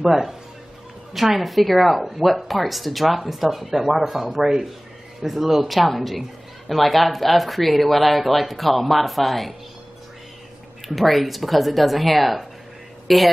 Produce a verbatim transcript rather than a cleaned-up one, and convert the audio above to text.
But trying to figure out what parts to drop and stuff with that waterfall braid is a little challenging. And like I've, I've created what I like to call modified braids because it doesn't have, it has.